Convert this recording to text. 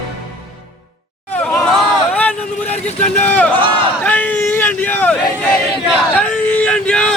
Nandamuri Harikrishna. Jai NTR, Jai NTR.